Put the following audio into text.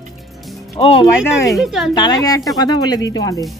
O by the way, তার আগে একটা কথা বলে দিই তোমাদের।